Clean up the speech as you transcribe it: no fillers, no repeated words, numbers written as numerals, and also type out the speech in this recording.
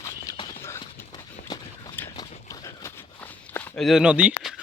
এই যে নদী।